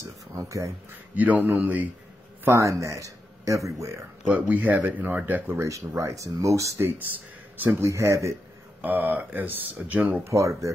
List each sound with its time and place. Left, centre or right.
0.4 s speech: right
1.1 s speech: centre
2.4 s speech: right
4.3 s speech: centre
5.7 s speech: right
8.8 s speech: right
10.2 s speech: right